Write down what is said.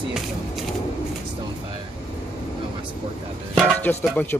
See it though. It's still on fire. Oh, my support got there. That's just a bunch of